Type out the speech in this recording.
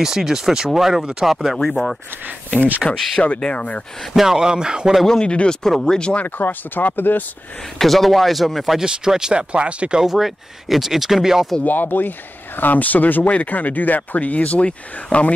PVC just fits right over the top of that rebar, and you just kind of shove it down there. Now, what I will need to do is put a ridgeline across the top of this, because otherwise, if I just stretch that plastic over it, it's going to be awful wobbly. So there's a way to kind of do that pretty easily. I'm going to